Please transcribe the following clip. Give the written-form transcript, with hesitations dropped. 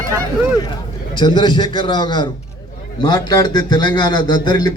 చంద్రశేఖరరావు గారు మాట్లాడితే తెలంగాణ దద్దరిల్లి.